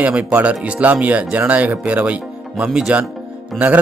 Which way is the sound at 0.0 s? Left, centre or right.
Right.